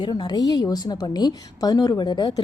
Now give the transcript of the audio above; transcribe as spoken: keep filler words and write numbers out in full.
பேரும் நிறைய யோசனை பண்ணி பதினோரு வருட.